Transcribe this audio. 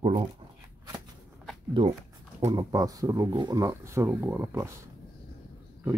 Collant. Donc on n'a pas ce logo, on a ce logo à la place.